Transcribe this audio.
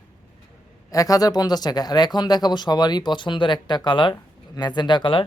1050 টাকা। আর এখন দেখাবো সবারই পছন্দের একটা colour, magenta colour.